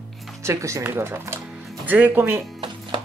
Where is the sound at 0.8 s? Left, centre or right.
Right.